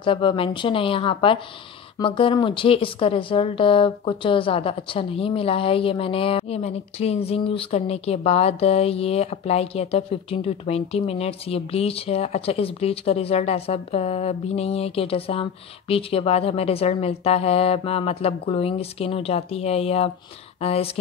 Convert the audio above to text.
मतलब मेंशन है यहाँ पर, मगर मुझे इसका रिज़ल्ट कुछ ज़्यादा अच्छा नहीं मिला है। ये मैंने क्लींजिंग यूज़ करने के बाद ये अप्लाई किया था 15 टू 20 मिनट्स। ये ब्लीच है। अच्छा, इस ब्लीच का रिज़ल्ट ऐसा भी नहीं है कि जैसा हम ब्लीच के बाद हमें रिज़ल्ट मिलता है, मतलब ग्लोइंग स्किन हो जाती है या स्किन।